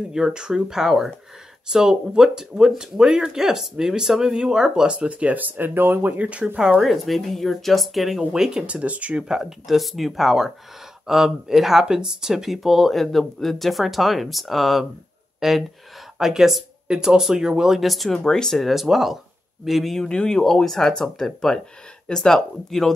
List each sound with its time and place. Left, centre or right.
0.1 s speech: centre; by 6.1 s right
6.1 s speech: right
6.8 s speech: centre
8.2 s speech: centre
8.6 s speech: right
9.3 s speech: centre
18.1 s speech: centre
18.7 s speech: centre